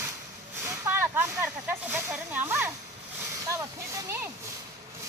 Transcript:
ये पाड़ा काम कर के कैसे बैठे रहने हम, तब फिर तो नहीं।